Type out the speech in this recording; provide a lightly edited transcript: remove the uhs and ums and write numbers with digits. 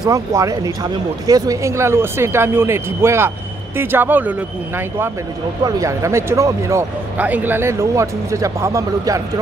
စွမ်းကွာတဲ့အနေအထားမျိုးမို့တကယ်ဆိုရင်အင်္ဂလန်လိုအဆင့်တန်းမျိုးနဲ့ဒီပွဲကတေချာပေါက်လွယ်လွယ်ကူနိုင်သွားမယ်လို့ကျွန်တော်တွက်လို့ရတယ်။ဒါပေမဲ့ကျွန်တော်အမြင်တော့ဒါအင်္ဂလန်လည်းလုံးဝထူးထူးခြားခြားဘာမှမလုပ်ပြတယ်။ ကျွန်